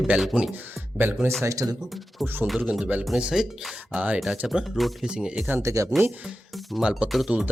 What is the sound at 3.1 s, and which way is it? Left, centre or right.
Speech, centre.